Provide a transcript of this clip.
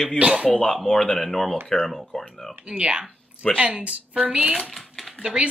Give you a whole lot more than a normal caramel corn, though. Yeah. And for me, the reason